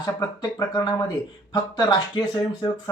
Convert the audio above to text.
अशा प्रत्येक प्रकरणामध्ये फक्त राष्ट्रीय स्वयंसेवक.